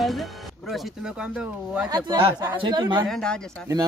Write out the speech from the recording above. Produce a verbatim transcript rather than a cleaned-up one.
Bro, si tumekwambia uache pombe sasa. Ah, cheki man. Unaenda aje sasa? Nime.